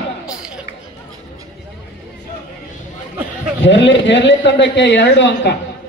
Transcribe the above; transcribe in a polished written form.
ಹೇರ್ಲಿ ತಂಡಕ್ಕೆ 2 ಅಂಕ.